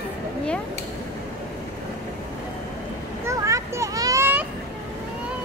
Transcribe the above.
Yeah. Go up the air.